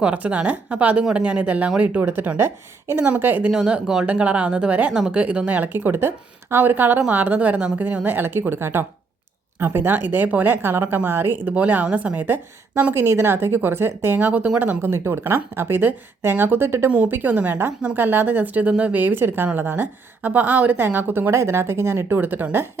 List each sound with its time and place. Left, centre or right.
0.0 s a woman's voice: right
2.0 s speech: right
3.0 s a woman's voice: right
4.0 s a woman's voice: right
5.6 s speech: right
7.1 s a woman's voice: right
11.5 s a woman's voice: right
12.9 s speech: right
14.2 s a woman's voice: right
14.6 s speech: right
15.9 s speech: right
17.1 s a woman's voice: right
21.3 s speech: right
22.2 s a woman's voice: right